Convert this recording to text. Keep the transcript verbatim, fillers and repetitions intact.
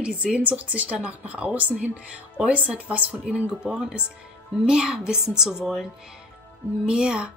Die Sehnsucht sich danach nach außen hin äußert, was von innen geboren ist, mehr wissen zu wollen, mehr.